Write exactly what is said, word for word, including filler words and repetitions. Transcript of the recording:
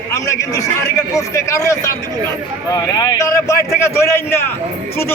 আমরা কিন্তু শাহরিকার প্রশ্নে কারোর ছাড় দিব না, তারা বাইরে থেকে ধরাই না শুধু।